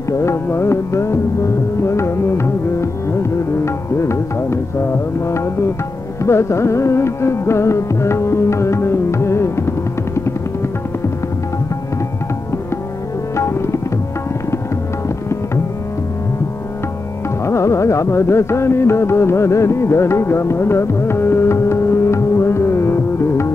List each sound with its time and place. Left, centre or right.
0.1 s music: left
13.4 s tabla: left
17.5 s carnatic music: left